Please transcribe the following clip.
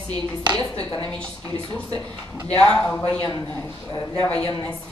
Все эти средства, экономические ресурсы для военной сферы.